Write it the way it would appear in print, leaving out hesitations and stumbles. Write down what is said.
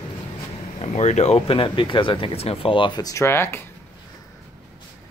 I'm worried to open it because I think it's going to fall off its track.